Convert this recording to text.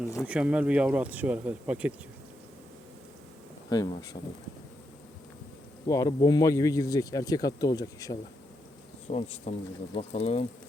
Mükemmel bir yavru atışı var arkadaşlar. Paket gibi. Hey maşallah. Bu arı bomba gibi girecek. Erkek hattı olacak inşallah. Son çıtamıza da bakalım.